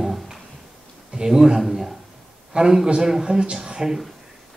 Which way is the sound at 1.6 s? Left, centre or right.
Centre.